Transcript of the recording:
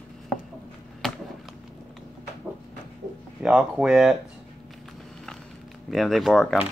Y'all quit. Yeah, they bark. I'm